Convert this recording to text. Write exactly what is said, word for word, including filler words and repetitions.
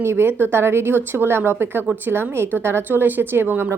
নিবে। তো তারা রেডি হচ্ছে বলে আমরা অপেক্ষা করছিলাম। এই তো তারা চলে এসেছে এবং আমরা।